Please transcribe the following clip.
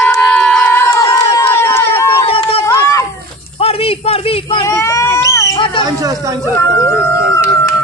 পারবি পারবি পারবি। টাইম শেষ, টাইম শেষ, টাইম শেষ, টাইম শেষ।